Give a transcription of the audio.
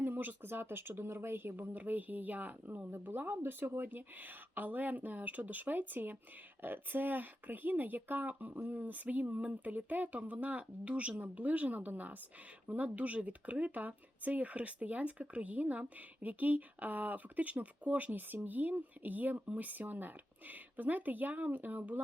Не можу сказати щодо Норвегії, бо в Норвегії я, ну, не була до сьогодні. Але щодо Швеції, це країна, яка своїм менталітетом вона дуже наближена до нас, вона дуже відкрита. Це є християнська країна, в якій фактично в кожній сім'ї є місіонер. Ви знаєте, я була.